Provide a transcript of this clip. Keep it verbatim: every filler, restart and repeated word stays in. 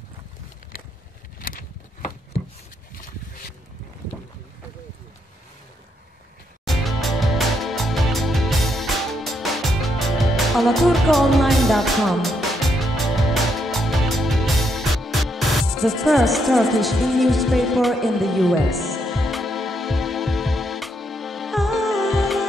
Alaturka Online dot com, the first Turkish e-newspaper in the U S.